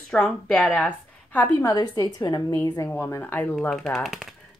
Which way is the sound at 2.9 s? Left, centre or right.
Left.